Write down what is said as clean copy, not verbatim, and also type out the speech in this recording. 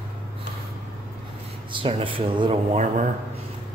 It's starting to feel a little warmer.